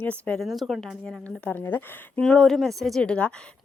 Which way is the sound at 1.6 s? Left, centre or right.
Left.